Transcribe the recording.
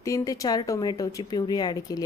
3 ते 4 टोमॅटोची puree add केली.